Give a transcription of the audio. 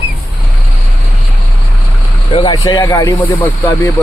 हे बघ, अशा या गाडीमध्ये मस्त आम्ही.